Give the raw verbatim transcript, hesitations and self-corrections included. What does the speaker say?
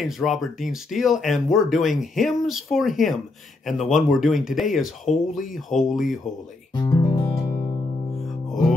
Name's Robert Dean Steele, and we're doing Hymns for Him. And the one we're doing today is Holy, Holy, Holy.